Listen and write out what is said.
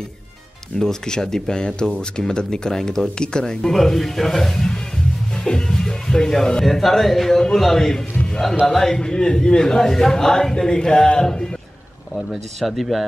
दोस्त की शादी पे आए हैं तो उसकी मदद नहीं कराएंगे तो और की कराएंगे। और मैं जिस शादी पे आया।